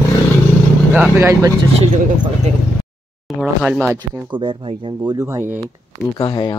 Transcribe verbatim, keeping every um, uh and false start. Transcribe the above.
यहाँ पे गाइस बच्चे अच्छे जो पढ़ते हैं। घोड़ाखाल में आ चुके हैं कुबेर भाईजान, गोलू भाई हैं एक, उनका है यहाँ।